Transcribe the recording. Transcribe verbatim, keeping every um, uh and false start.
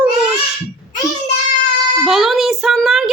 Olmuş. Balon insanlar.